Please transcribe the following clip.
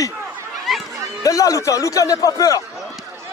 Là, Lucas, Lucas, n'aie pas peur.